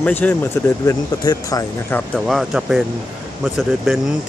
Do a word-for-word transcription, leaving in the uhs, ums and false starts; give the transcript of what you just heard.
ไม่ใช่ Mercedes-Benz ประเทศไทยนะครับ แต่ว่าจะเป็น Mercedes-Benz.